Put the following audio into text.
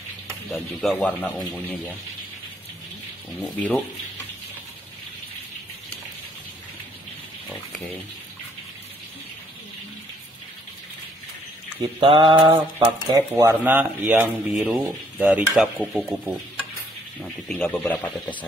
Dan juga warna ungunya ya, ungu biru. Oke. Kita pakai pewarna yang biru dari cap kupu-kupu. Nanti tinggal beberapa tetes saja.